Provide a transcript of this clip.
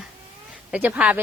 เดี๋ยวจะพาไป